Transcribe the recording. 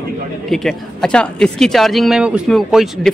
ठीक है। अच्छा, इसकी चार्जिंग में उसमें कोई।